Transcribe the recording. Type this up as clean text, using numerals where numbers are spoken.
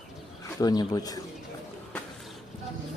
Что-нибудь.